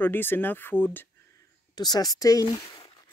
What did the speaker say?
Produce enough food to sustain.